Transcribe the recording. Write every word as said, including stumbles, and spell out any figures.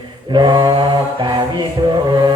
โลกวิทู